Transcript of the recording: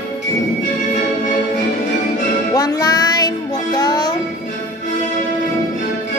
One line, what go?